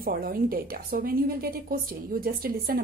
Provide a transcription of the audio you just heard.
Following data. So when you will get a question, you just listen.